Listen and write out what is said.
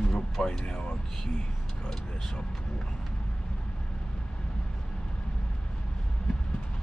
Ver o painel aqui. Cadê essa porra?